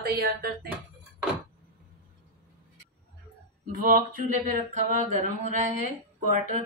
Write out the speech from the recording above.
तैयार करते हैं। वॉक चूल्हे पे रखा हुआ गर्म हो रहा है। क्वार्टर।